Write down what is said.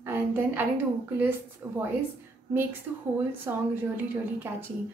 And then adding the vocalist's voice makes the whole song really, really catchy.